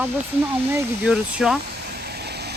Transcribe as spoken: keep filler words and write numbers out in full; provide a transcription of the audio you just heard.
Ablasını almaya gidiyoruz şu an.